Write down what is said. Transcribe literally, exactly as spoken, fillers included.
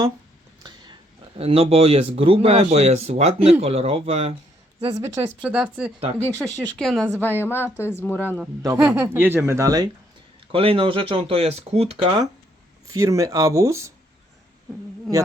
No bo jest grube, No bo jest ładne, kolorowe. Zazwyczaj sprzedawcy Tak. w większości szkieł nazywają, a to jest z Murano. Dobra, jedziemy dalej. Kolejną rzeczą to jest kłódka firmy Abus. Ja